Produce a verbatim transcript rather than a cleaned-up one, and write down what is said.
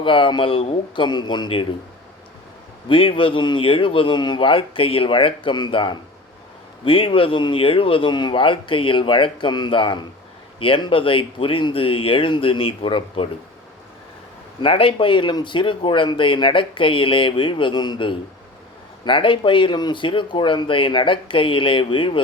போகாமல் ஊக்கம் கொண்டிடு. வீழ்வதும் எழுவதும் வாழ்க்கையில் வழக்கம்தான். வீழ்வதும் எழுவதும் வாழ்க்கையில் வழக்கம்தான் என்பதை புரிந்து எழுந்து நீ புறப்படு. நடைபயிலும் சிறு குழந்தை நடக்கையிலே வீழ்வதுண்டு. நடைபயிலும் சிறு குழந்தை நடக்கையிலே வீழ்வது.